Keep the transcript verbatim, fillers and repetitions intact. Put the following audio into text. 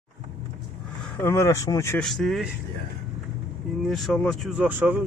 Ömər aşımı keçdik. İndi inşallah ki, üz aşağı.